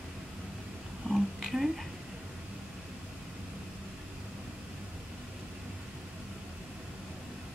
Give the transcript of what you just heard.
Okay.